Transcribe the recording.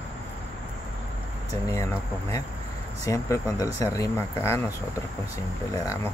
Tenía no comer. Siempre cuando él se arrima acá, nosotros pues siempre le damos.